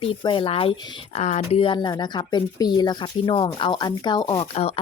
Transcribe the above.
ติดไว้หลาย เดือนแล้วนะคะ เป็นปีแล้วค่ะพี่น้อง เอาอันเก่าออกเอา